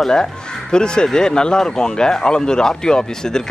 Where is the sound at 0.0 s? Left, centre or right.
Centre.